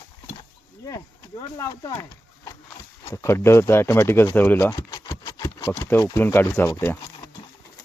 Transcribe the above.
ये जोर लावतोय. तर खड्डं होतं ॲटोमॅटिकच ठरवलेला, फक्त उकलून काढूचा फक्त या.